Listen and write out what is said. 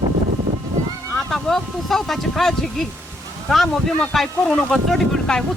आता बघ, तू स्वतःची काळजी घे. काम बिम काय करू नको, चढबीड काय.